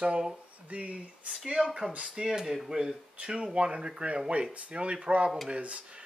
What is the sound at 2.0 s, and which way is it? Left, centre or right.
Speech, centre.